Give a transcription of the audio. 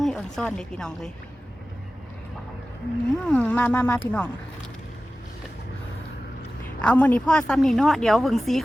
ย อ่อนซ้อนเด้พี่น้องเอ้ย มามามาพี่น้อง เอามื้อนี้พอส่ำนี้เนาะ เดี๋ยวเบิ่งสี